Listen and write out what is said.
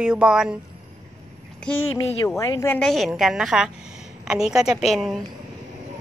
วิวบอน ที่มีอยู่ให้เพื่อนๆได้เห็นกันนะคะ อันนี้ก็จะเป็น